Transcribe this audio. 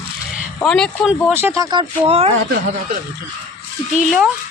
অনেকক্ষণ বসে থাকার পর দিল।